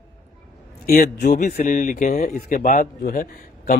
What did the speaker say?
ये जो भी सैलरी लिखे हैं इसके बाद जो है।